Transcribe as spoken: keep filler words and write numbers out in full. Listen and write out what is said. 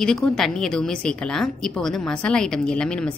இதுக்கும் தண்ணி எதுவுமே சேர்க்கலாம். இப்போ வந்து மசாலா ஐட்டம் எல்லாமே நம்ம